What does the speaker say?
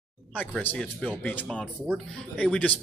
Hi, Chrissy. It's Bill Beechmont Ford. Hey, we just